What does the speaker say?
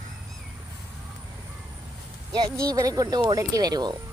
ഞാൻ ജീവനെ കൊണ്ട് ഓടേണ്ടി വരുമോ?